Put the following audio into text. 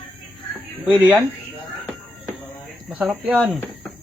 Pwede yan? Masarap yan.